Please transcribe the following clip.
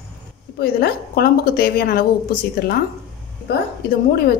இப்போ இதில் குழம்புக்கு தேவையான அளவு உப்பு சேர்த்துடலாம். இப்போ இதை மூடி வச்சு.